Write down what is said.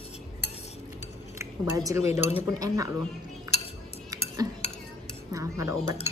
Bajil weh, daunnya pun enak loh. Nah, nggak ada obat.